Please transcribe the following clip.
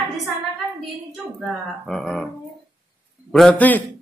Di sana kan di ini juga. Berarti.